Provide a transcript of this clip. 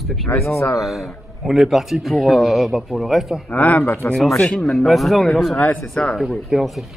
Et puis maintenant, Ouais, c'est ça, ouais. on est parti pour le reste, hein. Ah, bah, de toute façon, machine maintenant. Ouais, c'est ça, on est lancé. Ouais, c'est ça. T'es lancé.